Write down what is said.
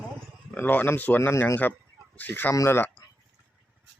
เลาะน้ำสวนน้ำหยังครับสิค่ำแล้วล่ะ